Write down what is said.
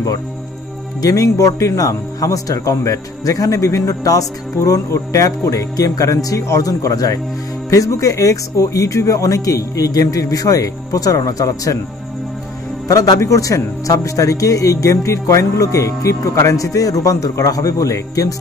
Gaming বটটির নাম hamster combat, যেখানে বিভিন্ন টাস্ক পূরণ ও ট্যাপ করে গেম কারেন্সি অর্জন করা যায়। ফেসবুকে এক্স ও ইউটিউবে অনেকেই এই গেমটির বিষয়ে প্রচারণা চালাচ্ছেন। তারা দাবি করছেন 26 তারিখে এই গেমটির কয়েনগুলোকে ক্রিপ্টো কারেন্সিতে রূপান্তর করা হবে বলে গেমস।